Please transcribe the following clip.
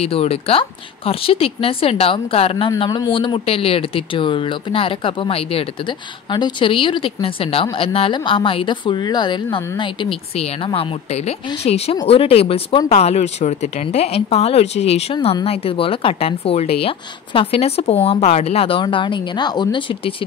ചെയ്ത് കൊടുക്കുക. കുറച്ച് തിക്നെസ് ഉണ്ടാവും, കാരണം നമ്മൾ 3 മുട്ടയല്ലേ എടുത്തിട്ടുള്ളൂ. പിന്നെ അര കപ്പ് മൈദ എടുത്തത്, അതുകൊണ്ട് ചെറിയൊരു തിക്നെസ് ഉണ്ടാവും. എന്നാലും ആ മൈദ ഫുള്ള് അതിൽ നന്നായിട്ട് മിക്സ് ചെയ്യണം ആ മുട്ടയിൽ. അതിന് ശേഷം 1 ടേബിൾ സ്പൂൺ പാലൊഴിച്ച് കൊടുത്തിട്ടുണ്ട്. പാലൊഴിച്ച ശേഷം നന്നായിട്ട് ഇതുപോലെ cut and fold ചെയ്യുക. ഫ്ലഫിനെസ് പോകാൻ പാടില്ല, അതുകൊണ്ടാണ് ഇങ്ങനെ ഒന്ന് ചുറ്റിച്ച്.